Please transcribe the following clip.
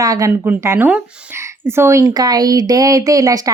అనుకుంటాను. సో ఇంకా ఈ డే అయితే ఇలా స్టార్ట్.